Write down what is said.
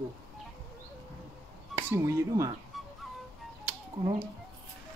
Si mo yiɗuma, kono.